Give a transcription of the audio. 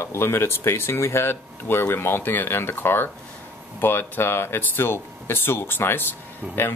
Limited spacing we had where we're mounting it in the car, but it still looks nice. And